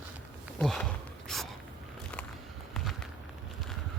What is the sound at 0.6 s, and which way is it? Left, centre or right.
Speech, centre.